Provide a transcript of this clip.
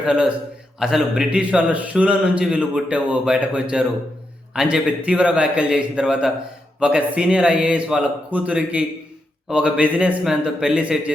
Fellows, అసలు British వాళ్ళ షూలో నుంచి వీళ్ళు పుట్టే బయటకు వచ్చారు అని చెప్పి తీవ్ర వ్యాఖ్యలు చేసిన తర్వాత ఒక సీనియర్ ఐఏఎస్ వాళ్ళ కూతురికి ఒక బిజినెస్ మ్యాన్తో పెళ్లి సెట్.